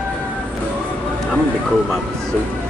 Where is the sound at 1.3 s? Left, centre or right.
Centre.